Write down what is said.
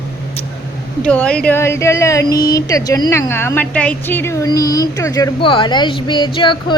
ডোল ডোল ডোলনি, তোজোর নাঙা মাটাই চিরুনি, তোজোর বর আসবে যখন।